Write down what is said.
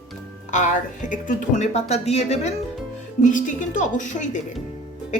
আর একটু ধনেপাতা দিয়ে দেবেন, মিষ্টি কিন্তু অবশ্যই দেবেন।